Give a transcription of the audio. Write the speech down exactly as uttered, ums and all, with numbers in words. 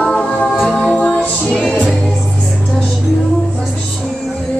What she is? Does she know what she